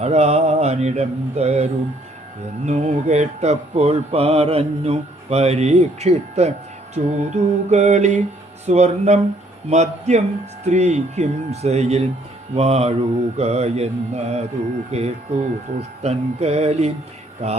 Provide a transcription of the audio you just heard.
വാഴാനിടം തരും എന്നു കേട്ടപ്പോൾ പറഞ്ഞു പരീക്ഷിത്ത ചൂതുകളി സ്വർണം മദ്യം സ്ത്രീ ഹിംസയിൽ വാഴുക എന്നതു കേട്ടു തുഷ്ടൻ കലി.